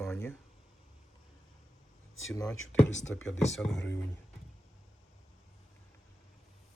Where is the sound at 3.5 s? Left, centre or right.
Centre.